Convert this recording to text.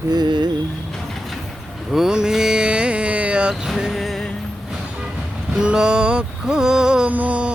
ঘুমিয়ে আছে লক্ষ।